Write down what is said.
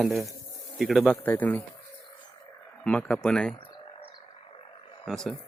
तिकडं बघताय तुम्ही, मका पण आहे असं.